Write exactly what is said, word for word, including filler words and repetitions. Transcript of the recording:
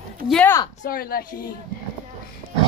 Yeah! Sorry, Lucky.